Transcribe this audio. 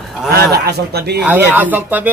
هذا عسل طبيعي. هذا عسل طبيعي.